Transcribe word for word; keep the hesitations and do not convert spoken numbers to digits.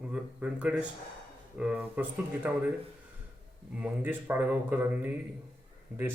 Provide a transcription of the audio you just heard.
व्यंकटेश प्रस्तुत गीतामध्ये मंगेश पाडगावकरांनी देश.